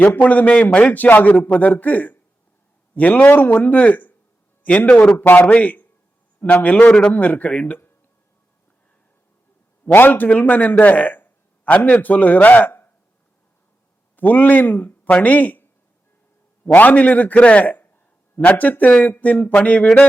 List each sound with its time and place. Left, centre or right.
0.0 s a man's voice: left
9.8 s a man's voice: left
14.2 s speech: left
16.7 s a man's voice: centre